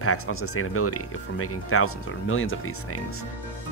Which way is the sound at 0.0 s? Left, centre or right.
Left.